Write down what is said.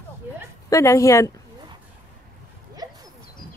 แม่นหยังเหียน